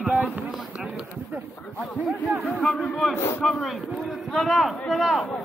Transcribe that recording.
Covering, boys, covering. Spread out, spread out.